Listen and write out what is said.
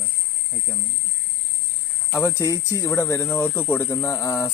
അയക്കാം. അപ്പൊ ചേച്ചി ഇവിടെ വരുന്നവർക്ക് കൊടുക്കുന്ന